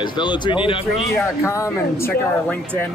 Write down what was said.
Velo3D.com. Velo3D.com, and check out our LinkedIn.